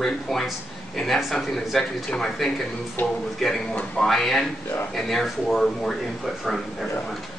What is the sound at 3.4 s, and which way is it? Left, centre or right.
Speech, centre.